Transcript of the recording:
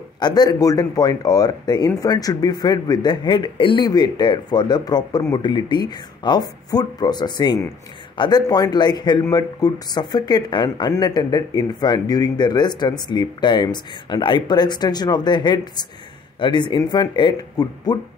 Other golden point are the infant should be fed with the head elevated for the proper motility of food processing. Other point like helmet could suffocate an unattended infant during the rest and sleep times, and hyperextension of the heads, that is infant head, could put